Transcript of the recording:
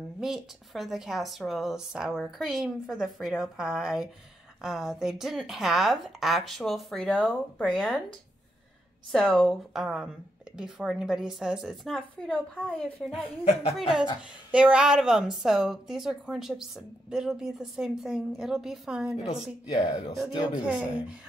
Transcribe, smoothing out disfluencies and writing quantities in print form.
Meat for the casserole, sour cream for the Frito pie. They didn't have actual Frito brand. So before anybody says it's not Frito pie if you're not using Fritos, they were out of them. So these are corn chips. It'll be the same thing. It'll be fine. It'll still be the same.